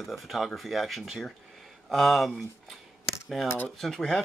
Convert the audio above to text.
The photography actions here. Now, since we have